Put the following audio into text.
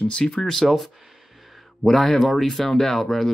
And see for yourself what I have already found out rather